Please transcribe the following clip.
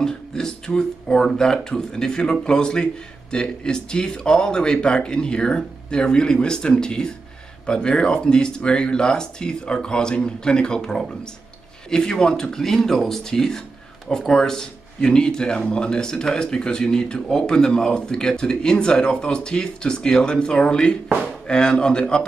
This tooth or that tooth. And if you look closely, there is teeth all the way back in here. They are really wisdom teeth, but very often these very last teeth are causing clinical problems. If you want to clean those teeth, of course, you need the animal anesthetized because you need to open the mouth to get to the inside of those teeth to scale them thoroughly. And on the upper